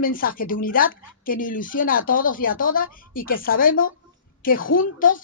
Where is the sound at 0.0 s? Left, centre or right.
Left.